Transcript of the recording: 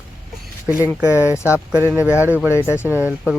Feeling સાફ કરીને બેહાડવી પડે. હિટાચીનો હેલ્પર.